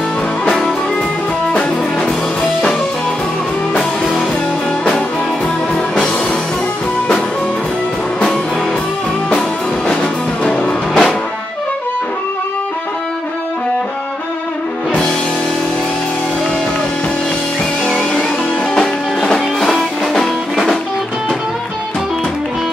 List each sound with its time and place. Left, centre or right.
0.5 s music: centre
10.4 s music: centre
18.8 s music: centre